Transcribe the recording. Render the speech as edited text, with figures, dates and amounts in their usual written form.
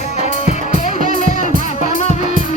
এই গেলে।